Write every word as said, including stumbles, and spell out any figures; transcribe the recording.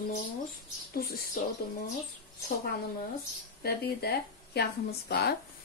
Duz istodumuz, soğanımız və bir də yağımız var.